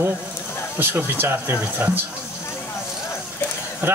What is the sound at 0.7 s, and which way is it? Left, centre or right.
Speech, right.